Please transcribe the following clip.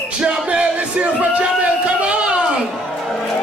Jamel, let's hear for Jamel, come on!